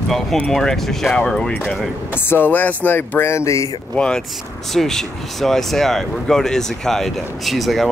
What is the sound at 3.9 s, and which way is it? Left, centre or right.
Speech, centre.